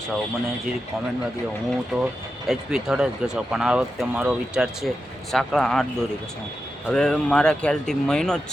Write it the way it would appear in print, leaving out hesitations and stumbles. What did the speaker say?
ઘસાવો, મને જરીક કોમેન્ટમાં કીધું. હું તો એચપી થર્ડ જ ઘસાવું, પણ આ વખતે મારો વિચાર છે સાંકળા 8 દોરી ઘસાવું. હવે મારા ખ્યાલથી મહિનો જ.